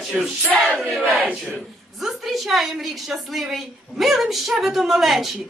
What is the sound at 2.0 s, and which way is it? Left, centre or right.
A woman's voice, centre.